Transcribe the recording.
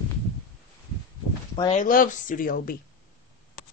But I love Studio B.